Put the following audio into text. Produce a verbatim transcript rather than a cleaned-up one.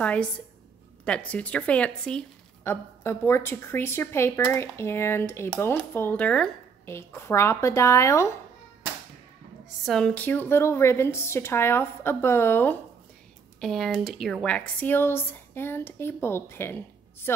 Size that suits your fancy, a, a board to crease your paper, and a bone folder, a Crop-A-Dile, some cute little ribbons to tie off a bow, and your wax seals, and a bowl pin. So